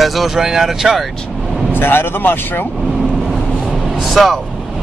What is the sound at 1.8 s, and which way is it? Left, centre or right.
Speech, left.